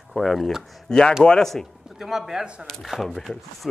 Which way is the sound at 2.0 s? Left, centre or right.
Centre.